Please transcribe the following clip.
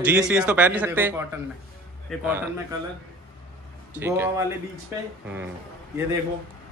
Jeans वीन्स तो पहन नहीं सकते। कॉटन में, ये कॉटन में कलर, गोवा वाले बीच पे। ये देखो।